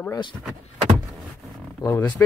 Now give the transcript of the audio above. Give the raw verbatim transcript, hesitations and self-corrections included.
Armrest, along with a space.